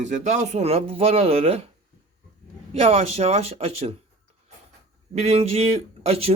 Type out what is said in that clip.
Daha sonra bu vanaları yavaş yavaş açın. Birinciyi açın.